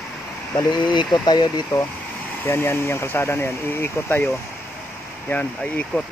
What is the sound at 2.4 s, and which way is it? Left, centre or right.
Speech, left.